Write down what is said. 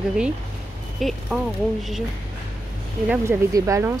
Gris et en rouge. Et là, vous avez des balances.